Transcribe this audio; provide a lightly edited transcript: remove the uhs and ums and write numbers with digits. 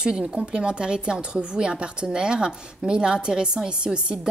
Une complémentarité entre vous et un partenaire, mais il est intéressant ici aussi.